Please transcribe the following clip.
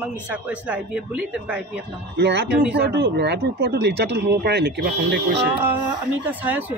আমাক মিছা কৈ আছিলে IVF বুলি, তেনেকুৱা IVF নহয়। ল'ৰাটোৰ ওপৰতো নিৰ্যাতন হ'ব পাৰে নেকি, কিবা সন্দেহ কৰিছে? আমি এতিয়া চাই আছোঁ।